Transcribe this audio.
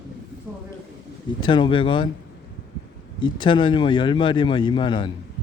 2,500원. 2,000원이면 10마리면 2만원.